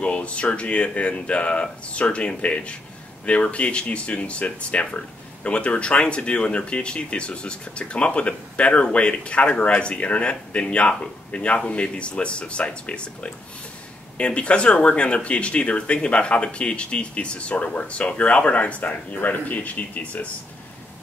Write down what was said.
Sergey and Page. They were PhD students at Stanford. And what they were trying to do in their PhD thesis was to come up with a better way to categorize the internet than Yahoo. And Yahoo made these lists of sites, basically. And because they were working on their PhD, they were thinking about how the PhD thesis sort of works. So if you're Albert Einstein and you write a PhD thesis,